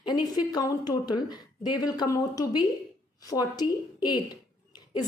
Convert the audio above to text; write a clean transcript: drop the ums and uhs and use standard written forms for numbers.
And if we count total, they will come out to be 48. Is